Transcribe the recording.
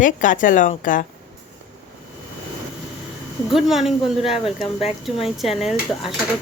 কাঁচা লঙ্কা। Good morning বন্ধুরা, welcome back to my channel. তো আশা করছি।